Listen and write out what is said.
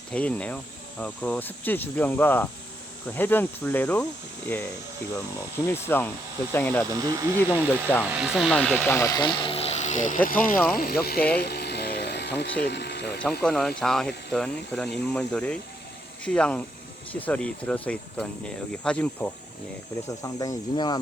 돼 있네요. 그 습지 주변과 그 해변 둘레로 지금 뭐 김일성 별장이라든지 이기동 별장, 이승만 별장 같은 대통령 역대 정치 정권을 장악했던 그런 인물들의 휴양 시설이 들어서 있던 여기 화진포, 그래서 상당히 유명한.